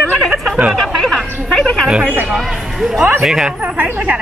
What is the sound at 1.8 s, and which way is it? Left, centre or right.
Speech, right.